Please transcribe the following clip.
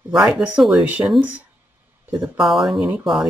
Write the solutions to the following inequalities.